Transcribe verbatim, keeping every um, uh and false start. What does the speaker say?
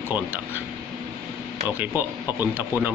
Contact. Okay po, papunta po ng